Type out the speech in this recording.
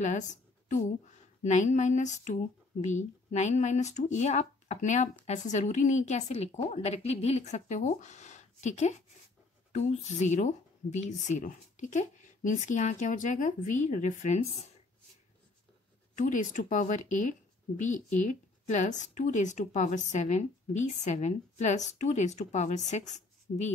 plus 2 9 minus 2 B 9 minus 2। ये आप अपने आप ऐसे ज़रूरी नहीं कि ऐसे लिखो, डायरेक्टली भी लिख सकते हो, ठीक है। 2 0 B 0, ठीक है। मीन्स कि यहाँ क्या हो जाएगा, V reference 2 raise to power 8 B 8 plus 2 raise to power 7 B 7 plus 2 raise to power 6 B।